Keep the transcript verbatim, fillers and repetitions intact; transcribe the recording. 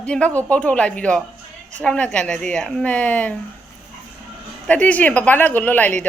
ပြင်ဘက်ကိုပုတ်ထုတ်လိုက်ပြီးတော့ခြေထောက်နဲ့ကန်တယ်သေးရအမေတတိရှင်ပပလက်ကိုလွတ်လိုက်လေ။